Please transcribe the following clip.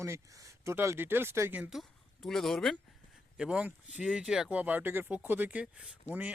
উনি টোটাল ডিটেলসটাই কিন্তু তুলে ধরবেন। এবং সিএইচএ অ্যাকোয়া বায়োটেকের পক্ষ থেকে উনি